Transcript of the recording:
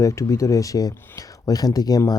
একটু ভিতরে এসে ওইখান থেকে।